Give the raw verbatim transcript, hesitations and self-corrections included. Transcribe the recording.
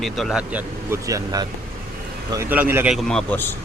Dito lahat yan, goods yan lahat. So ito lang nilagay ko mga boss.